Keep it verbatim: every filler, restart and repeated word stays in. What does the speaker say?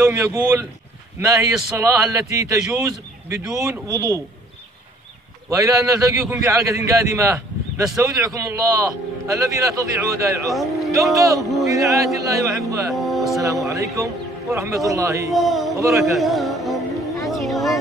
يقول: ما هي الصلاة التي تجوز بدون وضوء؟ وإلى أن نلتقيكم في حلقة قادمة، نستودعكم الله الذي لا تضيع ودائعه. دمتم في رعاية الله وحفظه، والسلام عليكم ورحمة الله وبركاته.